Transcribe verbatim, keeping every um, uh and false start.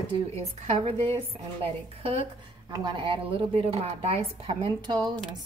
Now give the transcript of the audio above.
Do is cover this and let it cook. I'm gonna add a little bit of my diced pimentos and